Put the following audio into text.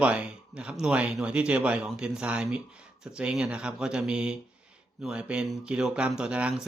บ่อยนะครับหน่วยที่เจอบ่อยของ tensile strength นะครับ ก็จะมี หน่วยเป็นกิโลกรัมต่อตารางเซ